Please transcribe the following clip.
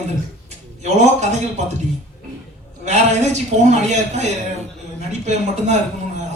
வந்திருக்கு. எவ்வளோ கதைகள் பார்த்துட்டீங்க. வேற ஏதாச்சும் போகணும்னு ஐடியா இருக்கா? நடிப்பை மட்டும்தான் இருக்கணும்னு?